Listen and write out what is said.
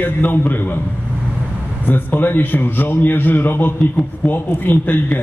Jedną bryłę. Zespolenie się żołnierzy, robotników, chłopów i inteligentów.